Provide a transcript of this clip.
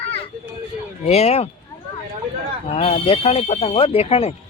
એમ. હા, દેખાણી પતંગ હો, દેખાણી.